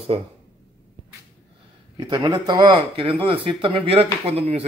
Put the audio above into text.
Y también le estaba queriendo decir, también viera que cuando mi